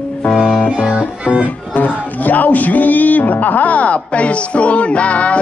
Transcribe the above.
Já už vím, aha, pejsku.